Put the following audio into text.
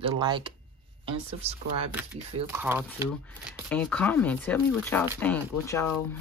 To like and subscribe if you feel called to, and comment. Tell me what y'all think, what y'all